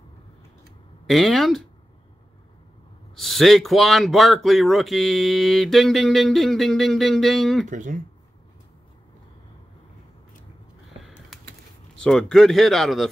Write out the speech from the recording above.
And Saquon Barkley rookie. Ding, ding, ding, ding, ding, ding, ding, ding. Prism. So a good hit out of the